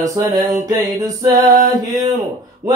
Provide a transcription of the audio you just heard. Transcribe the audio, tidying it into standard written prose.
صنع كيد الساهر.